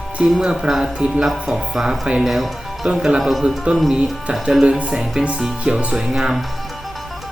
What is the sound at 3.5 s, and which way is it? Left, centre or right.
Speech, right.